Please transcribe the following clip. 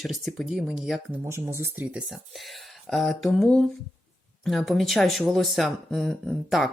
Через ці події ми ніяк не можемо зустрітися. Тому помічаю, що волосся так.